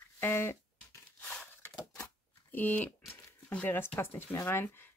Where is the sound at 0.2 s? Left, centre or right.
Left.